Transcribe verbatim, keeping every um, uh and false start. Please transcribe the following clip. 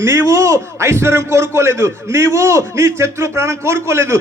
నీవు ఐశ్వర్యం కోరుకోలేదు, నీవు నీ శత్రు ప్రాణం కోరుకోలేదు.